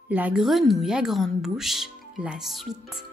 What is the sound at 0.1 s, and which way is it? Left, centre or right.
A woman's voice, centre.